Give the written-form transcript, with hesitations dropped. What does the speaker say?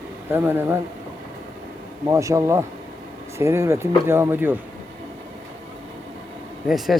Hemen hemen maşallah seri üretimi devam ediyor. Ve ses.